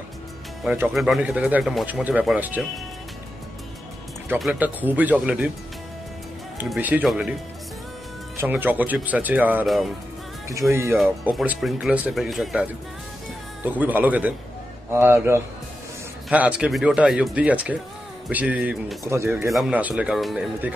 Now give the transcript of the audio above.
মানে chocolate brownie খেতে খেতে একটা মচমচে ব্যাপার আসছে। চকলেটটা খুবই চকলেটি, বেশি চকলেটি, সঙ্গে চকো চিপস আছে আর কিছু ওই ওপরে স্প্রিঙ্কলার্স টাইপের কিছু একটা আছে, তো খুবই ভালো খেতে। আর হ্যাঁ, আজকে ভিডিওটা এই অবধিই। আজকে বেশি কোথাও গেলাম না আসলে, কারণ এমনিতেই।